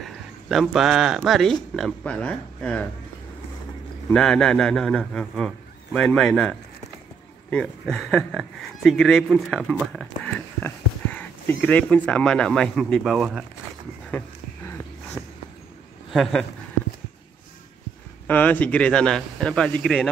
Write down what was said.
Nampak? Mari, nampaklah. Ha. Nah, nah, nah, nah, nah. Oh. Main-main, nah. Tengok. Si Grey pun sama. Si Grey pun sama nak main di bawah. Oh, si Grey sana. Nampak si Grey?